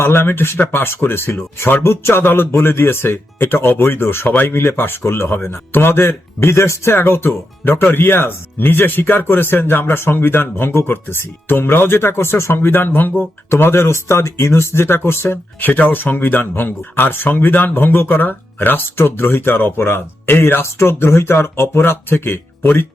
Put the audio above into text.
পার্লামেন্টে সেটা পাশ করেছিল। সর্বোচ্চ আদালত বলে দিয়েছে এটা অবৈধ, সবাই মিলে পাশ করলে হবে না। তোমাদের বিদেশ থেকে আগত ডক্টর রিয়াজ নিজে স্বীকার করেছেন যে আমরা সংবিধান ভঙ্গ করতেছি। তোমরাও যেটা করছো সংবিধান ভঙ্গ, তোমাদের ওস্তাদ ইউনূস যেটা করছেন সেটাও সংবিধান ভঙ্গ। আর সংবিধান ভঙ্গ করা রাষ্ট্রদ্রোহিতার অপরাধ। এই রাষ্ট্রদ্রোহিতার অপরাধ থেকে